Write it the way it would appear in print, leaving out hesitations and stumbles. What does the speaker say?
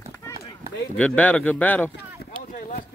Good battle, good battle.